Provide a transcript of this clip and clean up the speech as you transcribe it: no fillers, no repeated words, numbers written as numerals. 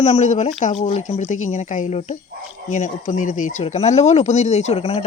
നമ്മളിതുപോലെ കാ പൊളിക്കുമ്പോഴത്തേക്ക് ഇങ്ങനെ കയ്യിലോട്ട് ഇങ്ങനെ ഉപ്പുനീര് തേച്ച് കൊടുക്കാം. നല്ലപോലെ ഉപ്പുനീര് തേച്ച് കൊടുക്കണം കേട്ടോ.